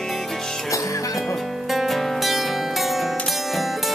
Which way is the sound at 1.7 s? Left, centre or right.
Centre.